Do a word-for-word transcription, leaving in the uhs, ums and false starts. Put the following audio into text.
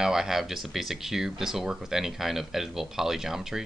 Now I have just a basic cube. This will work with any kind of editable poly geometry.